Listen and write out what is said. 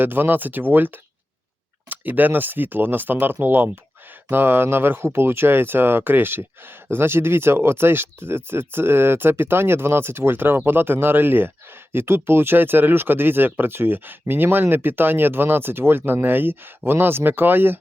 12 вольт іде на світло, на стандартну лампу. Наверху, виходить, криші. Значить, дивіться, це питання 12 вольт треба подати на реле. І тут, виходить, релюшка, дивіться, як працює. Мінімальне питання 12 вольт на неї, вона змикає.